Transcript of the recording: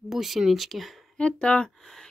Бусиночки. Это